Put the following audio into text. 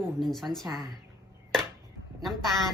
1 ช้อนชา น้ำตาล